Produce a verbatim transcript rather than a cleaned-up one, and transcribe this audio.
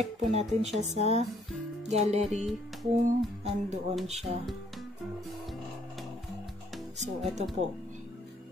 Check po natin siya sa gallery kung andoon siya. So, ito po.